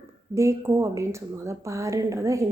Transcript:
தேக்கோ அப்படின்னு சொல்லுவோம். அதை பாருன்றதை.